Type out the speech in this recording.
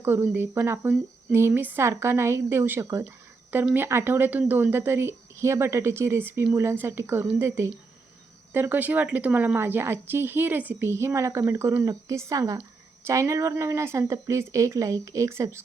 करून दे, पण आपण नेहमीच सारखा नाही देऊ शकत. तर मी आठवड्यातून दोनदा तरी ह्या बटाट्याची रेसिपी मुलांसाठी करून देते. तर कशी वाटली तुम्हाला माझी आजची ही रेसिपी हे मला कमेंट करून नक्कीच सांगा. चॅनलवर नवीन असाल तर प्लीज एक लाईक, एक सबस्क्राईब.